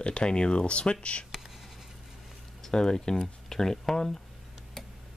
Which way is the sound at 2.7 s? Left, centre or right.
Centre.